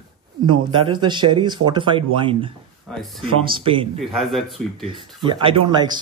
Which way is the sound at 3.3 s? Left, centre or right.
Centre.